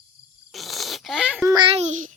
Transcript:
ไม่